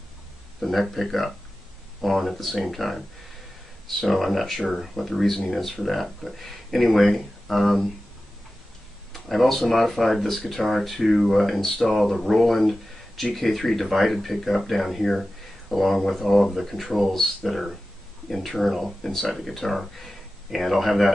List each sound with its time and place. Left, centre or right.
0.6 s speech: centre
9.1 s speech: centre